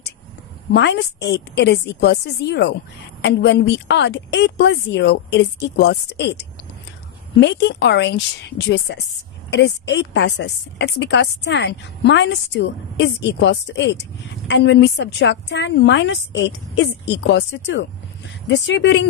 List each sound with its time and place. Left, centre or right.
0.7 s a woman's voice: left